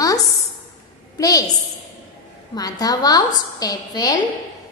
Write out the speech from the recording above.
Place Madhavav stepwell.